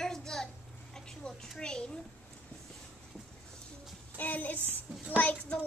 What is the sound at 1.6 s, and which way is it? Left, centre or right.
Child singing, centre.